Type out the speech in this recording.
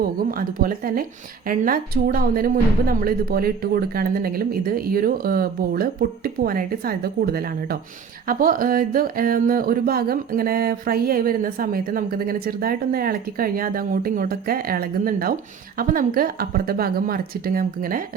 പോകും. അതുപോലെ തന്നെ എണ്ണ ചൂടാവുന്നതിന് മുൻപ് നമ്മൾ ഇതുപോലെ ഇട്ട് കൊടുക്കുകയാണെന്നുണ്ടെങ്കിലും ഇത് ഈ ഒരു ബോള് പൊട്ടിപ്പോവാനായിട്ട് സാധ്യത കൂടുതലാണ് കേട്ടോ. അപ്പോൾ ഇത് ഒന്ന് ഒരു ഭാഗം ഇങ്ങനെ ഫ്രൈ ആയി വരുന്ന സമയത്ത് നമുക്കിതിങ്ങനെ ചെറുതായിട്ടൊന്ന് ഇളക്കി കഴിഞ്ഞാൽ അത് അങ്ങോട്ടും ഇങ്ങോട്ടൊക്കെ ഇളകുന്നുണ്ടാവും. അപ്പോൾ നമുക്ക് അപ്പുറത്തെ ഭാഗം മറിച്ചിട്ട് നമുക്കിങ്ങനെ